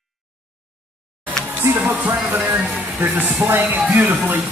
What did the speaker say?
See the books right over there? They're displaying it beautifully.